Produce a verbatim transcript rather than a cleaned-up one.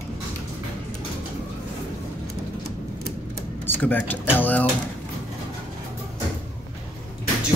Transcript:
Let's go back to L L.